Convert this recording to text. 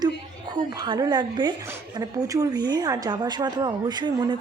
খুব ভালো লাগবে, মানে প্রচুর ভিড়। আর যাবার সময় তোমরা অবশ্যই মনে।